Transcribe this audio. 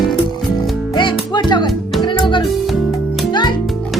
ए, उठ लवकर, नखरे नको करू. चल.